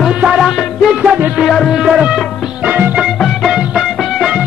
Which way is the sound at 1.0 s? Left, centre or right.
Right.